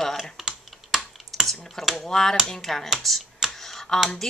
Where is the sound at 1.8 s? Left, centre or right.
Centre.